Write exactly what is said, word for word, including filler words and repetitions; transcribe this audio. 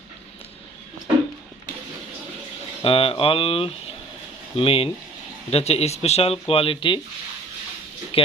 All মিন, এটা হচ্ছে special quality.